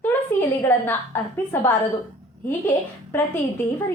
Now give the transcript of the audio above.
ತುಳಸಿ ಎಲೆಗಳನ್ನು ಅರ್ಪಿಸಬಾರದು. ಹೀಗೆ ಪ್ರತಿ ದೇವರಿಗೆ.